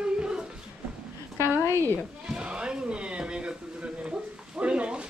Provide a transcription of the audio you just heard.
かわいいよ。かわいいね、目がつぶらで。これね。